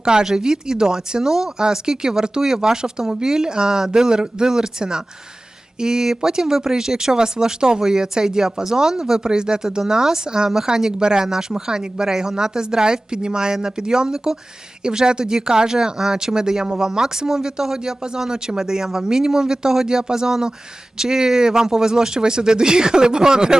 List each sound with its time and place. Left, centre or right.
0.0 s speech: centre